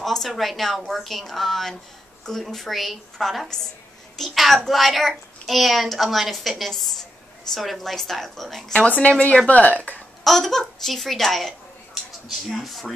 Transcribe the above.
Also right now working on gluten-free products, the Ab Glider, and a line of fitness sort of lifestyle clothing. And what's the name of your book? Oh, the book, GFree Diet. G-Free.